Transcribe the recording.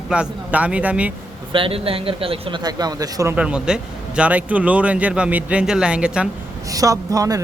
Plus দামি দামি bridal লেহেঙ্গার কালেকশনে থাকবে আমাদের শোরুমটার মধ্যে। যারা একটু লো রেঞ্জের বা মিড রেঞ্জের লেহেঙ্গা চান, সব ধরনের।